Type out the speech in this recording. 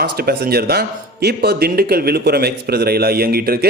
Fast passenger தான் இப்போ Dindigul Villupuram express ரயிலாக இயங்கிட்டு இருக்கு.